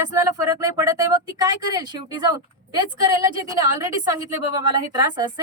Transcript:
शासनाला फरक नाही पडत आहे, मग ती काय करेल? शेवटी जाऊन तेच करेल ना जे तिने ऑलरेडी सांगितले, बाबा मला हे त्रास.